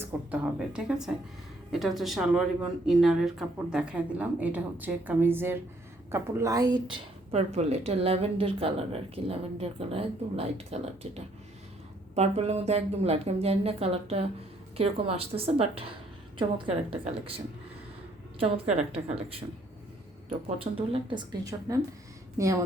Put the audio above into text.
করতে হবে, ঠিক আছে? এটা হচ্ছে সালোয়ার এবং ইনারের কাপড় দেখায় দিলাম। এটা হচ্ছে কামিজের কাপড়, লাইট পার্পল, এটা ল্যাভেন্ডার কালার আর কি, ল্যাভেন্ডার কালার, একদম লাইট কালার, যেটা পার্পলের মধ্যে একদম লাইট। আমি জানি না কালারটা কীরকম আসতেছে, বাট চমৎকার একটা কালেকশন, চমৎকার একটা কালেকশন। তো পছন্দ হলে একটা স্ক্রিনশট নেন, নিয়ে।